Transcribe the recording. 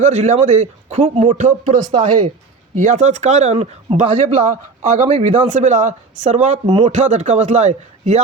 जिल्ह्यामध्ये खूप मोठं प्रस्थ आहे. याचंच कारण भाजपला आगामी विधानसभेला सर्वात मोठा झटका बसला आहे. या.